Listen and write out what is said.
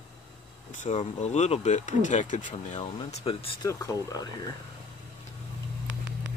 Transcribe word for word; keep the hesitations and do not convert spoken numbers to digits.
So I'm a little bit protected from the elements, but it's still cold out here.